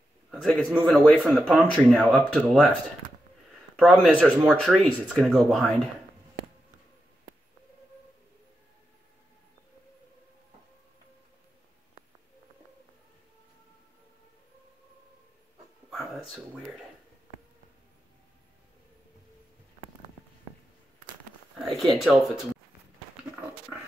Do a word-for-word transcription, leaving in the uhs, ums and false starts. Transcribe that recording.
Looks like it's moving away from the palm tree now, up to the left. Problem is there's more trees it's gonna go behind. Wow, that's so weird. I can't tell if it's...